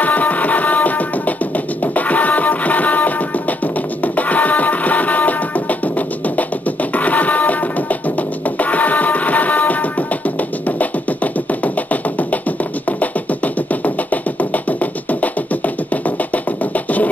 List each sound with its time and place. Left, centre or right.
0.0 s music: left
11.6 s music: left